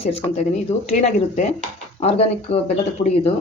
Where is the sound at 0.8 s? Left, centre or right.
Left.